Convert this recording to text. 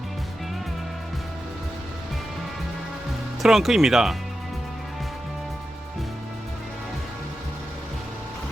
트렁크입니다.